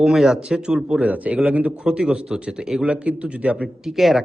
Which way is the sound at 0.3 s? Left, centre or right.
Centre.